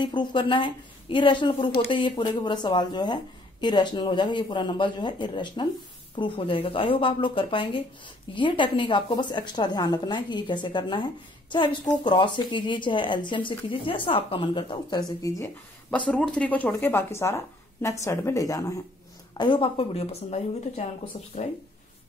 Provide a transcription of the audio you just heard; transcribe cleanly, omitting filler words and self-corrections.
Proof करना है। Irrational proof होते ही ये पूरे के पूरा सवाल जो है इरेशनल हो जाएगा, ये पूरा नंबर जो है इरेशनल प्रूफ हो जाएगा। तो I hope आप लोग कर पाएंगे। ये टेक्निक आपको बस एक्स्ट्रा ध्यान रखना है कि ये कैसे करना है, चाहे आप इसको क्रॉस से कीजिए चाहे एलसीएम से कीजिए, जैसा आपका मन करता है उस तरह से कीजिए। बस √3 को छोड़ के बाकी सारा नेक्स्ट साइड में ले जाना है। I hope आपको वीडियो पसंद आई होगी, तो चैनल को सब्सक्राइब।